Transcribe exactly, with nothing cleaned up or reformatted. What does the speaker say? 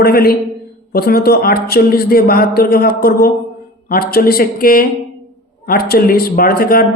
করে ফেলি। প্রথমে তো আটচল্লিশ দিয়ে বাহাত্তরকে ভাগ করব। আটচল্লিশ একে আটচল্লিশ, বারো থেকে আট।